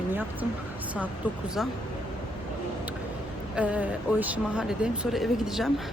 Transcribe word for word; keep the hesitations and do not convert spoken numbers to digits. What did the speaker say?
Yaptım saat dokuza. Ee, o işimi halledeyim. Sonra eve gideceğim.